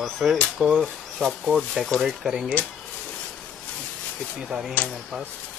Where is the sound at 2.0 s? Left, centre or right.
Centre.